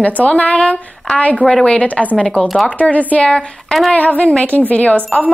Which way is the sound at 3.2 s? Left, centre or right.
Centre.